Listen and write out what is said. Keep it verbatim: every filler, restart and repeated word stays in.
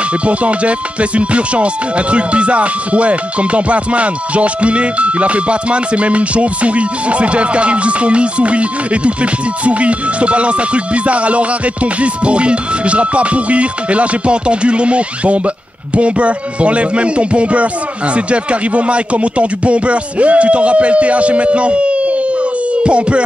Et pourtant Jeff te laisse une pure chance. Un truc bizarre, ouais, comme dans Batman. George Clooney, il a fait Batman, c'est même une chauve-souris. C'est Jeff qui arrive jusqu'au Missouri et toutes les petites souris. Je te balance un truc bizarre, alors arrête ton vice pourri. Je rappe pas pour rire, et là j'ai pas entendu le mot bombe. Bomber, Bombe. Enlève même ton bombers. C'est Jeff qui arrive au mic comme autant du bombers. Tu t'en rappelles T H et maintenant Pampers.